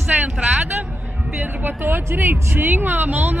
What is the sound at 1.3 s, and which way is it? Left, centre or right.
Speech, right.